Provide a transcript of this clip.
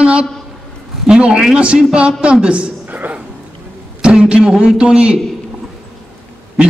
な、いろんな心配あったんです。天気も本当に。